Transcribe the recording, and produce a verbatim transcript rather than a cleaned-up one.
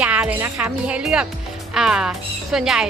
ยาเลยนะคะ มีให้เลือกอาส่วนใหญ่